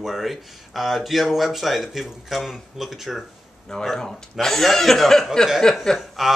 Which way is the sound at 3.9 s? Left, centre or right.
Centre.